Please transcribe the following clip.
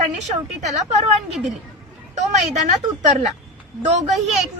शेवटी त्याला परवानगी दिली. तो मैदानात उतरला. दोघंही.